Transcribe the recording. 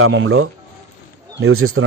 గ్రామంలో నివసిస్తున్న.